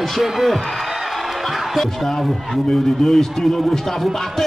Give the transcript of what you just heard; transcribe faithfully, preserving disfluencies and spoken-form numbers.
Chegou. Gustavo no meio de dois, tirou Gustavo, bateu.